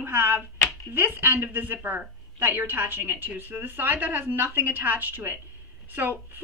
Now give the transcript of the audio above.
You have this end of the zipper that you're attaching it to, so the side that has nothing attached to it. So